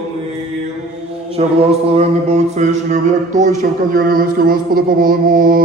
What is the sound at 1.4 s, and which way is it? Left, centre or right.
Mantra, right.